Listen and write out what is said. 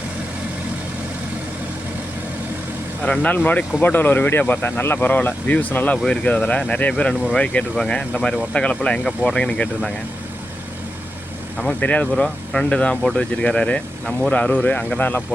2 நாள் முன்னாடி குபோட்டோவில் ஒரு வீடியோ பார்த்தேன், நல்லா பரவாயில்ல, வியூஸ் நல்லா போயிருக்கு. அதில் நிறைய பேர் 2-3 வாட்டி கேட்டிருப்பாங்க, இந்த மாதிரி ஒத்த கலப்பில் எங்கே போடுறீங்கன்னு கேட்டிருந்தாங்க. நமக்கு தெரியாது ப்ரோ, ஃப்ரெண்டு தான் போட்டு வச்சுருக்காரு. நம்ம ஊர் அரூர், அங்கே தான் எல்லாம்.